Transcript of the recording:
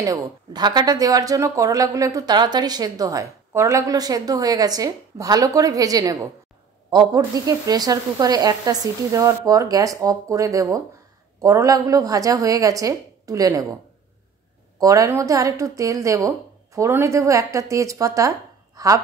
নেব। ঢাকাটা দেওয়ার জন্য করলাগুলো একটু তাড়াতাড়ি সেদ্ধ হয়। করলাগুলো সেদ্ধ হয়ে গেছে, ভালো করে ভেজে নেব। অপরদিকে প্রেসার কুকারে একটা সিটি দেওয়ার পর গ্যাস অফ করে দেব। করলাগুলো ভাজা হয়ে গেছে, তুলে নেব। কড়াইয়ের মধ্যে আরেকটু তেল দেব। ফোড়নে দেব একটা তেজপাতা, হাফ।